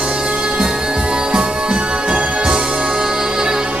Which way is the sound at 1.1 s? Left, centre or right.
Right.